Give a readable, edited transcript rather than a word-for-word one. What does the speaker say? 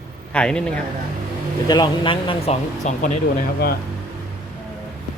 ถ่ายนิดนึงครับ เดี๋ยวจะลองนั่งสองคนให้ดูนะครับว่า